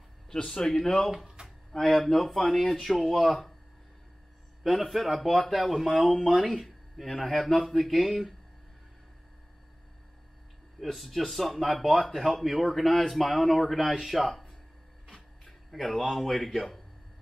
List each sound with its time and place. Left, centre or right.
0.5 s speech: centre
1.1 s a sound: right
1.7 s speech: centre
2.7 s speech: centre
4.6 s speech: centre
10.8 s speech: centre
15.7 s speech: centre